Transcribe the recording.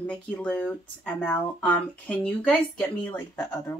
Mickey Loot, ML. Can you guys get me like the other